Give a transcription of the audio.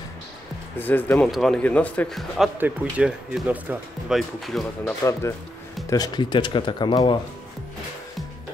Ze zdemontowanych jednostek, a tutaj pójdzie jednostka 2,5 kW. Naprawdę też kliteczka taka mała.